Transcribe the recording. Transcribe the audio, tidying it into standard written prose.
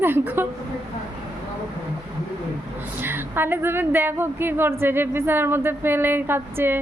দেখো, আরে তুমি দেখো কি করছে, যে বিছানার মধ্যে ফেলে খাচ্ছে।